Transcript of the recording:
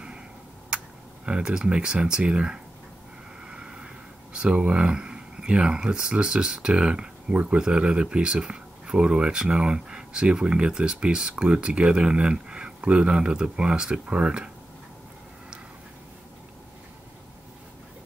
It doesn't make sense either. So yeah, let's just work with that other piece of photoetch now and see if we can get this piece glued together and then glued onto the plastic part.